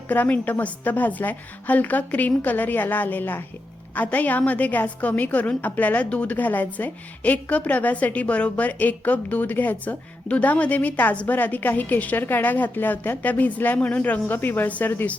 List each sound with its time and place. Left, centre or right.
0.1 s a woman's voice: left